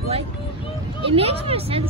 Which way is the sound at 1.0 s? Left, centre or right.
Centre.